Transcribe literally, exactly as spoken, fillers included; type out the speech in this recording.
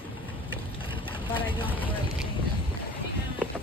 But I don't know where everything is here. And